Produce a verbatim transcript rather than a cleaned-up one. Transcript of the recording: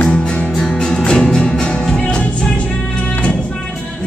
Steal the treasure, try to.